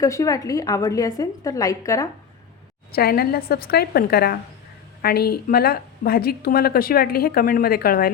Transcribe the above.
कशी वाटली? आवडली असेल तर लाईक करा, चॅनलला सबस्क्राईब पण करा आणि मला भाजी तुम्हाला कशी वाटली हे कमेंटमध्ये कळवायला.